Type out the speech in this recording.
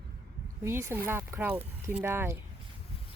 Wiesenlabkraut กินได้